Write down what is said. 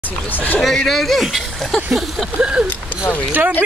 Yeah, you know. Don't be.